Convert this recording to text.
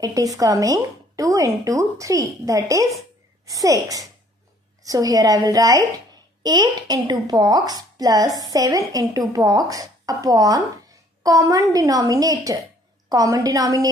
It is coming 2 into 3, that is 6. So here I will write 8 into box plus 7 into box upon common denominator. Common denominator.